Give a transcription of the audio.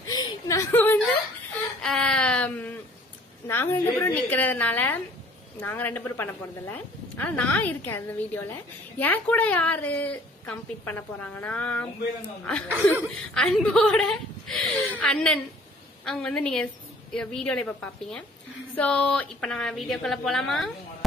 நாங்க வந்து நாங்க ரெண்டு பேரும் நிக்கிறதுனால நாங்க ரெண்டு பேரும் பண்ண போறதில்ல. ஆனா நான் இருக்கேன் அந்த வீடியோல. என் கூட யாரு கம்பீட் பண்ண போறாங்கன்னா அன்போட அண்ணன். அவங்க வந்து நீங்க வீடியோல இப்ப பாப்பீங்க. சோ இப்ப நம்ம வீடியோக்குள்ள போலாமா?